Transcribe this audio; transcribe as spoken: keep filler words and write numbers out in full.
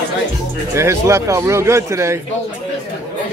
Yeah, his left felt real good today.